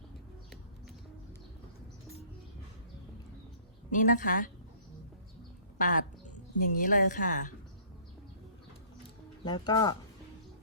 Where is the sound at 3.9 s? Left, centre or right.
Left.